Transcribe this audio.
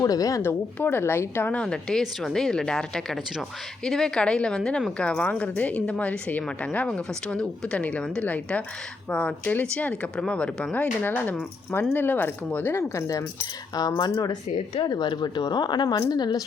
கூடவே அந்த உப்போட லைட்டான அந்த டேஸ்ட் வந்து இதில் டேரெக்டாக கிடச்சிரும். இதுவே கடையில் வந்து நமக்கு வாங்குறது இந்த மாதிரி செய்ய மாட்டாங்க. அவங்க ஃபஸ்ட்டு வந்து உப்பு தண்ணியில் வந்து லைட்டாக தெளித்து அதுக்கப்புறமா வறுப்பாங்க. இதனால் அந்த மண்ணில் வறுக்கும்போது நமக்கு அந்த மண்ணோட சேர்த்து அது வறுபட்டு வரும். ஆனால் மண் நல்லா.